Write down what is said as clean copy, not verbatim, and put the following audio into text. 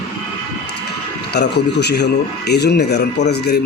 তারা খুবই খুশি হলো এই জন্যে, কারণ পরেশগারি।